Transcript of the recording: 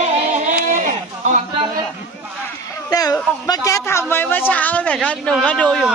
แต่เมื่อกี้ทำไว้เมื่อเช้าแต่ก็หนูก็ดูอยู่.